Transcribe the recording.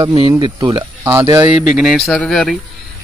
മീൻ കിട്ടൂല. ആദ്യം ഈ ബിഗിനേഴ്സൊക്കെ കയറി.